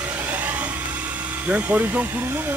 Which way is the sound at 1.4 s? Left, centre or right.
Centre.